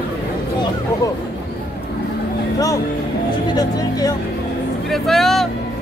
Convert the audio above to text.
형, 준비됐 찍을게요. 준비됐어요?